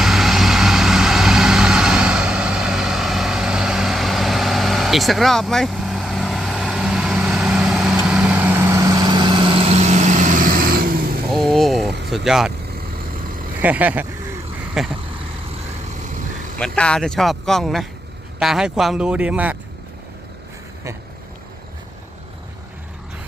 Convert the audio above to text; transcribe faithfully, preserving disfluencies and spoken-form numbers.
อีกสักรอบไหม โอ้ สุดยอด เหมือนตาจะชอบกล้องนะ ตาให้ความรู้ดีมาก